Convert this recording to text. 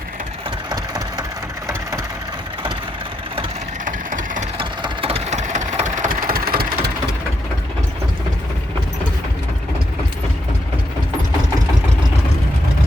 (no speech)